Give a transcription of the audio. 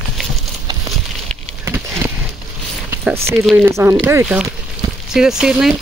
Okay, that seedling is on, there you go. See the seedling?